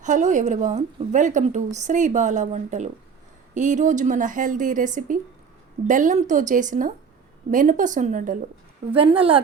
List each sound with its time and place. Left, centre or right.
0.0 s a woman's voice: right